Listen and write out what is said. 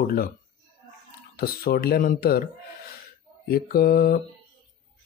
सोडलं तर सोडल्यानंतर एक.